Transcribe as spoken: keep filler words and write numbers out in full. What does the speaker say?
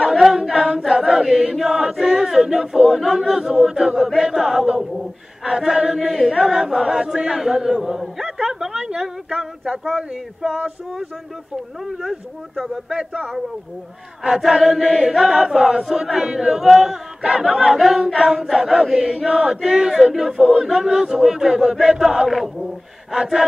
Ngang ta ba gi nyo ti so ni fo nom no zu to go be ta wo wo. Atari ni ga ba fa ti yo lo. Ya ka ba nyan kang ta ko ri fo su zun du fu num zu zu to go be ta wo wo. Atari ni ga ba fa su ti lo go. Ka ba ngang kang ta ba gi nyo ti so ni fo nom no zu to go be ta wo wo. Atari.